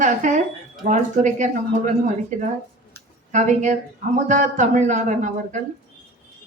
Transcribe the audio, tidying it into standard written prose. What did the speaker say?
வாழ்த்துரைக்க நம்முடன் வருகிறார் கவிஞர் அமுதா தமிழ்நாடன் அவர்கள்.